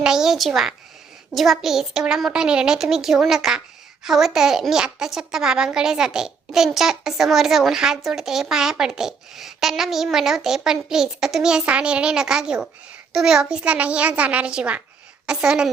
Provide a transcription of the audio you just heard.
नाही आहे जीवा. जीवा, प्लीज एवढा मोठा निर्णय तुम्ही घेऊ नका. हवं तर मी आत्ताच्या आत्ता बाबांकडे जाते, त्यांच्या समोर जाऊन हात जोडते, पाया पडते, त्यांना मी मनवते, पण प्लीज तुम्ही असा निर्णय नका घेऊ. तुम्ही ऑफिसला नाही आज जाणार जीवा, असं.